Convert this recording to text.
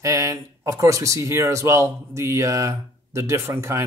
And of course, we see here as well the different kind.